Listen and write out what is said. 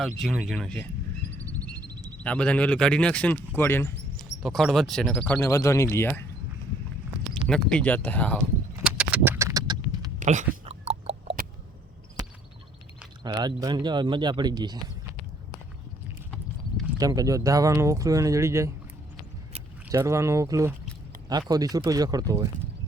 ઝીણું ઝીણું છે. આ બધાને વેલું કાઢી નાખશે ને કુવાડિયાને તો ખડ વધશે, ને ખડને વધવા નહીં દે. નકટી જતા. હા હા, હાલો રાજભાઈ, જો મજા પડી ગઈ છે. કેમ કે જો ધાવાનું ઓખલું એને જડી જાય, ચરવાનું ઓખલું, આખો દી છૂટો જ રખડતો હોય.